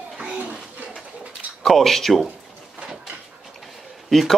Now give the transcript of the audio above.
Kościół. I